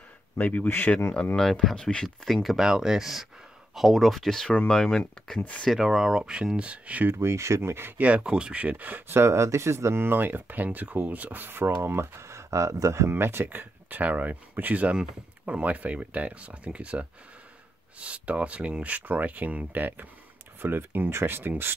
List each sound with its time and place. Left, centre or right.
0.4 s speech: left
0.7 s speech: left
1.3 s speech: centre
1.8 s speech: centre
2.0 s speech: centre
5.7 s speech: centre; by 7.1 s right
7.1 s speech: right
8.0 s speech: right
9.1 s speech: right
11.7 s speech: right
13.1 s speech: right
21.1 s speech: right